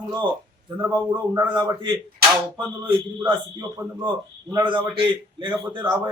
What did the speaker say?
చంద్రబాబు కూడా ఉన్నాడు కాబట్టి ఆ ఒప్పందంలో ఇతను కూడా సిటీ ఒప్పందంలో ఉన్నాడు కాబట్టి, లేకపోతే రాబోయే.